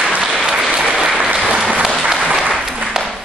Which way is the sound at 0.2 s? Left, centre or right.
Centre.